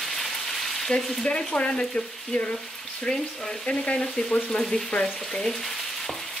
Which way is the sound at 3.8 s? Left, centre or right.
Left.